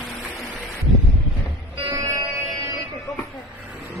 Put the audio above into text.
(no speech)